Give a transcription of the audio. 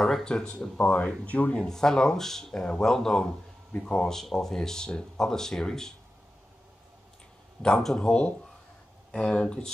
Directed by Julian Fellowes, well known because of his other series, Downton Hall, and it's